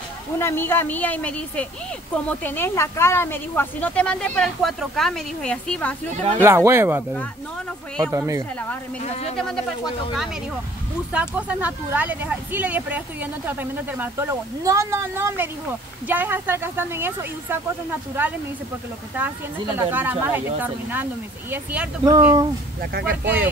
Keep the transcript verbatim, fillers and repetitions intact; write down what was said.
Una amiga mía y me dice, como tenés la cara, me dijo, así no te mandé para el cuatro K, me dijo, y así va, así no te mandé. La hueva, te dijo. No, no fue ella, una otra amiga. De la barra, y me dijo, así no te mandé para el cuatro K, me dijo, usa cosas naturales, deja... Sí, le dije, pero ya estoy yendo en tratamiento de dermatólogo. No, no, no, me dijo, ya deja de estar gastando en eso y usa cosas naturales, me dice, porque lo que estás haciendo es que la cara más te está arruinando, me dice. Y es cierto, porque... No. La caca porque pollo.